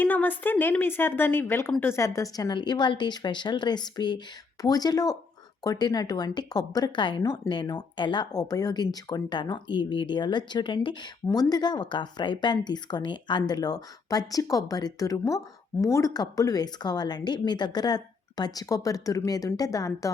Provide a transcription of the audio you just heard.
నమస్తే, నేను మీ శారదాని. Welcome to Sharada's channel. ఇవాల్టి స్పెషల్ రెసిపీ పూజలో కొట్టినటువంటి కొబ్బరికాయను నేను ఎలా ఉపయోగించుకుంటానో ఈ వీడియోలో చూడండి. ముందుగా ఒక ఫ్రై ప్యాన్ తీసుకొని అందులో పచ్చి కొబ్బరి తురుము 3 కప్పులు వేసుకోవాలండి. మీ దగ్గర పచ్చి కొబ్బరి తురుము ఏది ఉంటే దాంతో.